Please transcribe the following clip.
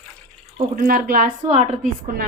1.5 glass water తీసుకున్నాను.